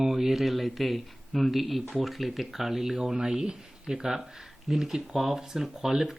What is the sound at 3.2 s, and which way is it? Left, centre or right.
Speech, centre.